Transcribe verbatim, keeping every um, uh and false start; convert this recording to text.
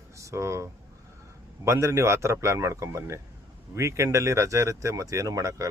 So ಬಂದರೆ ನೀವು ಆ ಥರ ಪ್ಲ್ಯಾನ್ ಮಾಡ್ಕೊಂಬನ್ನಿ. ವೀಕೆಂಡಲ್ಲಿ ರಜೆ ಇರುತ್ತೆ ಮತ್ತು ಏನೂ ಮಾಡೋಕ್ಕಾಗಲ್ಲ.